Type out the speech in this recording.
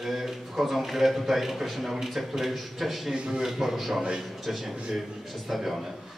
Wchodzą w grę tutaj określone ulice, które już wcześniej były poruszone i wcześniej przedstawione.